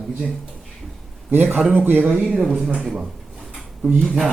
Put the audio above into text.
그지? 얘 가려놓고 얘가 1이라고 생각해봐. 그럼 2 돼?